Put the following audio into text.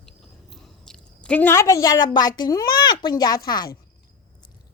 กินน้อยเป็นยาระบายกินมากเป็นยาถ่าย